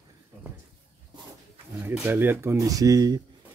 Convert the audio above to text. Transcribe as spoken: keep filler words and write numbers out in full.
Nah, kita lihat kondisi.